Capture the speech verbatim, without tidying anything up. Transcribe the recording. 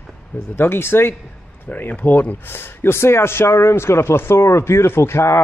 There's the doggy seat. Very important. You'll see our showroom's got a plethora of beautiful cars.